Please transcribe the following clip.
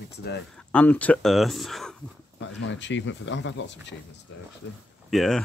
Today. And to Earth. That is my achievement for the... I've had lots of achievements today, actually. Yeah.